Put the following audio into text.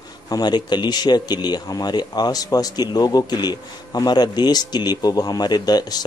हमारे कलीसिया के लिए, हमारे आसपास के लोगों के लिए, हमारा देश के लिए प्रभु, हमारे।